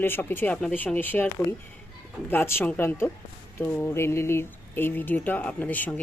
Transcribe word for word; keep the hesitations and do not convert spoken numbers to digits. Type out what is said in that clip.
সব কিছুই আপনাদের সঙ্গে শেয়ার করি গাছ সংক্রান্ত। তো রেন লিলির এই ভিডিওটা আপনাদের সঙ্গে।